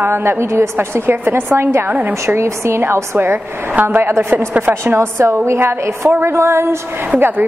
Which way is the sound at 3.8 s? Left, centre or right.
Right.